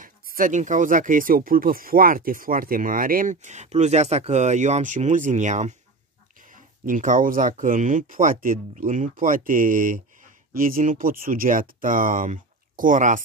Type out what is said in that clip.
Asta din cauza că este o pulpă foarte, foarte mare, plus de asta că eu am și mulți din ea, din cauza că iezii nu pot suge atâta coras.